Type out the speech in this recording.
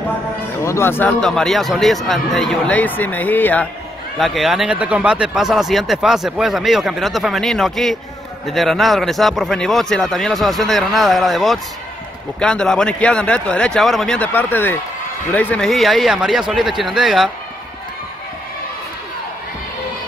Segundo asalto, María Solís ante Yuleisy Mejía. La que gana en este combate pasa a la siguiente fase, pues amigos, campeonato femenino aquí desde Granada, organizado por Fenibox y también la Asociación de Granada, la de Box, buscando la buena izquierda en recto, derecha ahora muy bien de parte de Yuleisy Mejía, ahí a María Solís de Chinandega.